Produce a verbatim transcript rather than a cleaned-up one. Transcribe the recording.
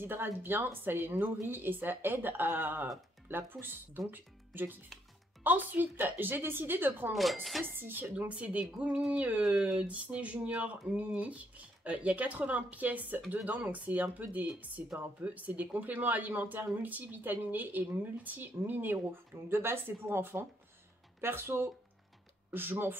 Hydrate bien, ça les nourrit et ça aide à la pousse. Donc je kiffe. Ensuite, j'ai décidé de prendre ceci. Donc c'est des gummies euh, Disney Junior Mini. Euh, il y a quatre-vingts pièces dedans, donc c'est un peu des... C'est pas un peu, c'est des compléments alimentaires multivitaminés et multiminéraux. Donc de base, c'est pour enfants. Perso, je m'en fous.